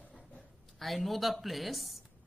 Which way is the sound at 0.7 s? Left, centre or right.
Centre.